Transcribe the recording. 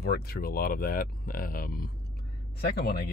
Worked through a lot of that. Second one I